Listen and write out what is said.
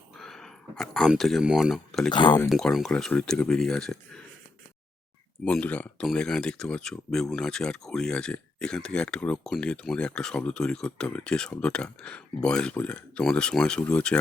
আর আম থেকে ম নাও, তাহলে কি হবে? গরমকালে শরীর থেকে বেরিয়ে আসে। বন্ধুরা, তোমরা এখানে দেখতে পাচ্ছ বেগুন আছে আর ঘড়ি আছে। এখান থেকে একটা করে অক্ষর নিয়ে তোমাদের একটা শব্দ তৈরি করতে হবে, যে শব্দটা বয়স বোঝায়। তোমাদের সময় শুরু হচ্ছে।